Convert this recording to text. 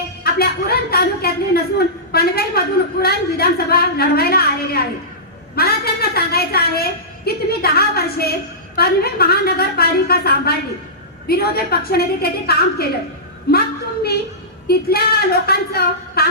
आपल्या उरण तालुक्यातले नसून पनवेलमधून उरण विधानसभा लढवायला आलेले आहेत. मला त्यांना सांगायचं आहे की तुम्ही 10 वर्षे पनवेल महानगरपालिका सांभाळली, विरोधी पक्षनेते तेथे काम केलं, मग तुम्ही तिथल्या लोकांचं काम.